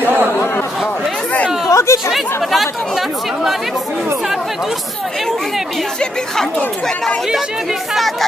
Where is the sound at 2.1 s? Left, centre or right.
Centre.